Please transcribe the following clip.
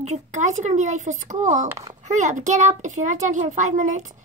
You guys are going to be late for school. Hurry up, get up. If you're not down here in 5 minutes,